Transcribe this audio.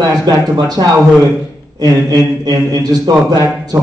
Flashback to my childhood and just thought back to